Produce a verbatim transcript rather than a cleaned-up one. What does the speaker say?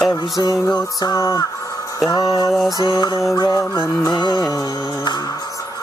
Every single time that I sit and reminisce.